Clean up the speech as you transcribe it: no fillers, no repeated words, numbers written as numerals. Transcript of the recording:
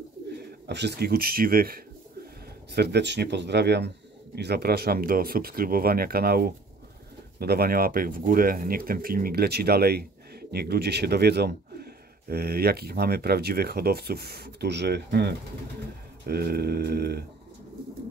A wszystkich uczciwych serdecznie pozdrawiam i zapraszam do subskrybowania kanału, dodawania łapek w górę. Niech ten filmik leci dalej, niech ludzie się dowiedzą, jakich mamy prawdziwych hodowców, którzy